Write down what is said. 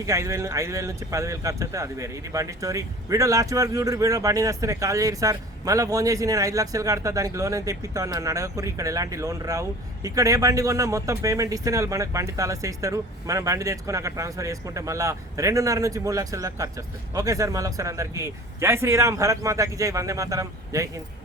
5,000 నుంచి 10,000 ఖర్చు అయితే అది వేరే. ఇది బండి story. Video last వరకు చూడరు. వీడియో బండి నచ్చితేనే కాల్ చేయరు సార్. మళ్ళీ ఫోన్ చేసి నేను 5 లక్షలు కడతా, దానికి లోన్ ఎంత తెప్పిస్తావు నన్ను అడగకుర్రి. ఇక్కడ ఎలాంటి లోన్ రావు. ఇక్కడ ఏ బండి కొన్నా మొత్తం పేమెంట్ ఇస్తేనే వాళ్ళు మనకు బండి తాళం ఇస్తారు. మనం బండి తెచ్చుకొని అక్కడ ట్రాన్స్ఫర్ చేసుకుంటే మళ్ళీ 2.5 నుంచి 3 లక్షల దాకా ఖర్చు వస్తుంది. ఓకే సార్, మళ్ళీ ఒకసారి అందరికీ జై శ్రీరామ్, భరత్ మాతాకి జై, వందే మాతరం, జై హింద్.